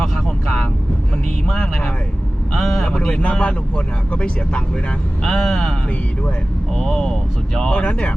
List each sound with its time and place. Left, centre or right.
0.0 s vehicle: centre
1.5 s a sound: centre
2.6 s vehicle: centre
2.8 s speech: left
5.2 s speech: centre
6.7 s speech: centre
7.7 s speech: left